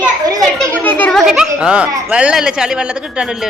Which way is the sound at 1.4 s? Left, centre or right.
Centre.